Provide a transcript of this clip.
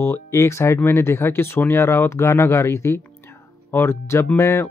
तो एक साइड मैंने देखा कि सोनिया रावत गाना गा रही थी और जब मैं